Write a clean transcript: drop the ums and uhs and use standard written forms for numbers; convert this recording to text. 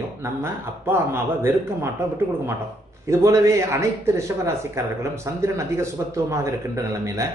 நம்ம அப்பா அம்மாவை வெறுக்க மாட்டோம், விட்டுக் கொடுக்க மாட்டோம். இது போலவே அனைத்து ரிஷபராசிக்காரர்களும் சந்திரன் அதிக சுபத்துவமாக இருக்கின்ற நிலைமையில.